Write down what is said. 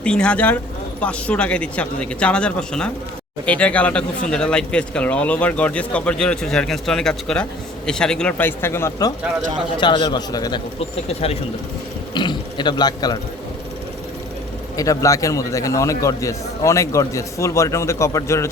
3500 টাকায় দিচ্ছে আপনাদেরকে, 4500 না? এটার কালারটা খুব সুন্দর, এটা light paste colour, all over gorgeous copper জোড়া হচ্ছে, ঝাড়খান্ড স্টোনে কাজ করা। এই শাড়িগুলোর প্রাইস থাকবে মাত্র 4500 টাকা। দেখো প্রত্যেকটা শাড়ি সুন্দর। এটা ব্ল্যাক কালার, এটা ব্ল্যাকের মধ্যে দেখেন অনেক গর্জিয়াস, অনেক গর্জিয়াস। ফুল বডিটার মধ্যে কপার জোড়া।